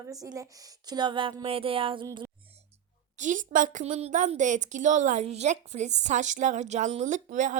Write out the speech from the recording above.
Ile kilo vermeye de yardımcı. Cilt bakımından da etkili olan jackfruit saçlara canlılık ve